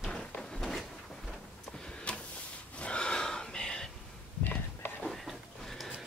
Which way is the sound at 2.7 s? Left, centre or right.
Left.